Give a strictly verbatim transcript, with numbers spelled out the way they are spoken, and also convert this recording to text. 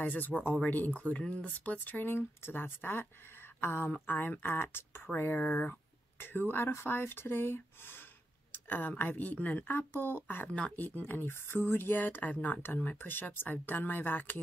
Were already included in the splits training, so that's that. Um, I'm at prayer two out of five today. Um, I've eaten an apple. I have not eaten any food yet. I've not done my push-ups. I've done my vacuum.